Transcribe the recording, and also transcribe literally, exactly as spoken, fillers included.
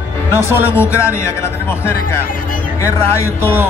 No solo en Ucrania, que la tenemos cerca, guerras hay en todo.